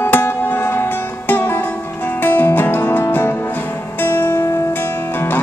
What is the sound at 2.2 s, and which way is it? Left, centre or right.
Music, left.